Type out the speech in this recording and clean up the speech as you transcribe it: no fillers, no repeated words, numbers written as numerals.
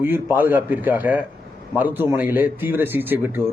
உயிர் பாதுகாப்பிற்காக மருத்துவமனையிலே தீவிர சிகிச்சை பெற்று.